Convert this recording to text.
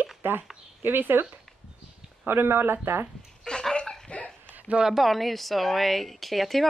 Titta, ska jag visa upp? Har du målat där? Våra barn är ju så kreativa.